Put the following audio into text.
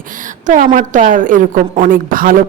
তো আমার তো আর এরকম অনেক ভালো।